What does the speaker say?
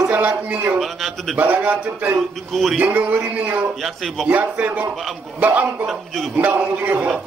Sa laaj million. Bala ngaa tëdd. Bala ngaa tëdd tey. Di nga ko wëri. Di nga wëri million. Yaag say bokk. Yaag say bokk. Ba am ko. Ba am ko. Ndax mu jóge fa. Ndax mu jóge fa.